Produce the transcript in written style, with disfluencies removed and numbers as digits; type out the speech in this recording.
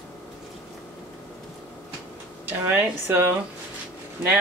Alright, so now